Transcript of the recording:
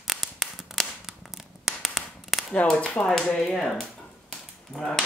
Now it's 5 a.m. We're not